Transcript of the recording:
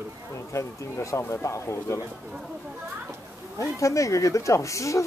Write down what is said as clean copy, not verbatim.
你看你盯着上面大猴子了。哎，你看那个给他找狮子。